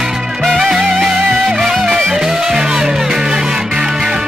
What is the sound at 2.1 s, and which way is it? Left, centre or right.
Music, centre.